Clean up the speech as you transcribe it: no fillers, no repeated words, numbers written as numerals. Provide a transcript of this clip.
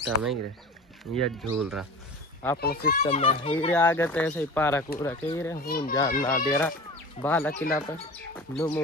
ये झूल रहा अपना सिस्टम में हीरे आ गए तो ऐसे ही पारा कूरा के हीरे हूँ जान ना दे रहा बाला किला पर। नुमु।